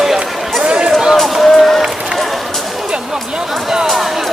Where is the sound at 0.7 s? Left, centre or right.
Right.